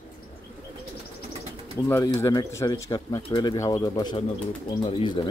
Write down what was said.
Bunları izlemek, dışarıya çıkartmak, böyle bir havada başlarında durup onları izlemek.